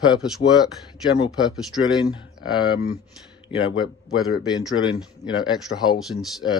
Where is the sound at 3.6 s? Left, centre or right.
Left.